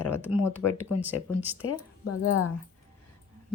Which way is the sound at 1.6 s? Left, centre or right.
Left.